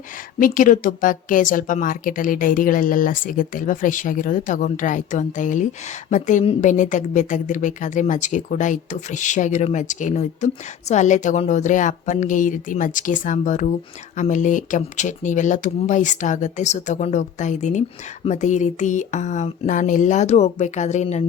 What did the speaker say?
ಮಿಕ್ಕಿರೋ ತುಪ್ಪಕ್ಕೆ ಸ್ವಲ್ಪ ಮಾರ್ಕೆಟಲ್ಲಿ ಡೈರಿಗಳಲ್ಲೆಲ್ಲ ಸಿಗುತ್ತೆ ಅಲ್ವಾ, ಫ್ರೆಶ್ ಆಗಿರೋದು ತಗೊಂಡ್ರೆ ಆಯಿತು ಅಂತ ಹೇಳಿ. ಮತ್ತು ಬೆಣ್ಣೆ ತೆಗ್ದಿರ್ಬೇಕಾದ್ರೆ ಮಜ್ಜಿಗೆ ಕೂಡ ಇತ್ತು, ಫ್ರೆಶ್ ಆಗಿರೋ ಮಜ್ಜಿಗೆನೂ ಇತ್ತು. ಸೊ ಅಲ್ಲೇ ತೊಗೊಂಡು ಹೋದರೆ ಅಪ್ಪನಿಗೆ ಈ ರೀತಿ ಮಜ್ಜಿಗೆ ಸಾಂಬಾರು, ಆಮೇಲೆ ಕೆಂಪು ಚಟ್ನಿ ಇವೆಲ್ಲ ತುಂಬ ಇಷ್ಟ ಆಗುತ್ತೆ. ಸೊ ತೊಗೊಂಡು ಹೋಗ್ತಾ ಇದ್ದೀನಿ. ಮತ್ತು ಈ ರೀತಿ ನಾನು ಎಲ್ಲಾದರೂ ಹೋಗ್ಬೇಕಾದ್ರೆ ನನ್ನ.